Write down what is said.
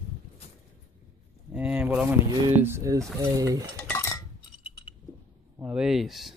And what I'm going to use is a one of these.